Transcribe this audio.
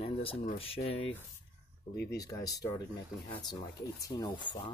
Fernandez and Roche. I believe these guys started making hats in like 1805.